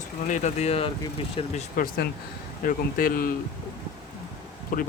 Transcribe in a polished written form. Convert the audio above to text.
প্রণালী, এটা দিয়ে আর কি বিশ্বের 20% এরকম তেল।